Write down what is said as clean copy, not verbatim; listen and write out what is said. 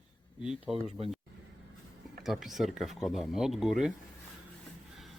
I to już będzie. Tapicerkę wkładamy od góry.